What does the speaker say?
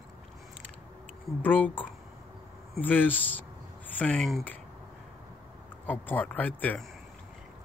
Broke this thing apart right there.